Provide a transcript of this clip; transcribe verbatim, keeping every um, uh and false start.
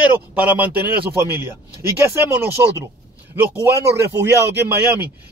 Para mantener a su familia. ¿Y qué hacemos nosotros, los cubanos refugiados aquí en Miami?